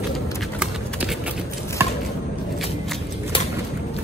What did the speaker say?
(no speech)